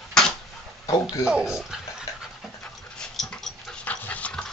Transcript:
Oh, goodness.